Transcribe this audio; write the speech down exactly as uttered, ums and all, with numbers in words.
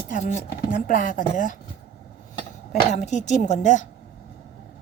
ทำน้ำปลาก่อนเด้อ ไปทำที่จิ้มก่อนเด้อ